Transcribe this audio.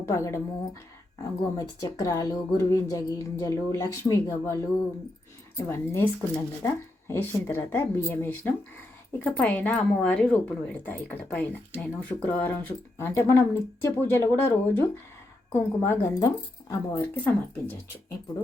పగడము, గోమతి చక్రాలు, గురువింజ గింజలు, లక్ష్మీ గవ్వలు ఇవన్నీ వేసుకున్నాం కదా. వేసిన తర్వాత బియ్యం వేసినాం. ఇక పైన అమ్మవారి రూపును పెడతా. ఇక్కడ పైన నేను శుక్రవారం అంటే మనం నిత్య పూజలు కూడా రోజు కుంకుమ గంధం అమ్మవారికి సమర్పించవచ్చు. ఇప్పుడు.